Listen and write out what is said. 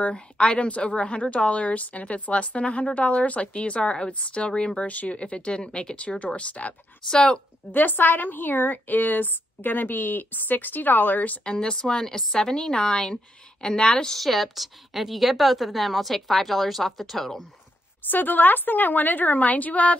Items over $100, and if it's less than $100 like these are, I would still reimburse you if it didn't make it to your doorstep. So this item here is going to be $60, and this one is $79, and that is shipped. And if you get both of them, I'll take $5 off the total. So the last thing I wanted to remind you of